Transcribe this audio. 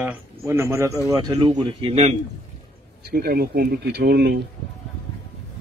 Wannan madatsar ruwa ta Lugu da ke nan cikin ƙaramar hukumar mulki ta Wurno.